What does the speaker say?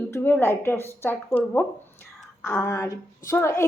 ইউটিউবেও লাইভটা স্টার্ট করব। আর শোনো।